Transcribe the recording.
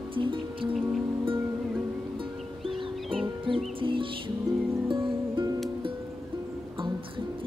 Petit tour au petit jour entre.